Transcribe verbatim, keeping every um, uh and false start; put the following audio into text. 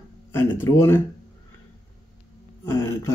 Eine Drohne, ein